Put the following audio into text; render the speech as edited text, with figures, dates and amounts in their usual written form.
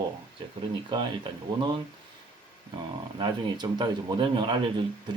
이제 그러니까 일단 요거는 나중에 좀 이따 이제 모델명을 알려드릴.